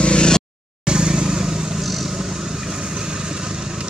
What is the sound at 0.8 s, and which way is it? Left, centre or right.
Vehicle, right.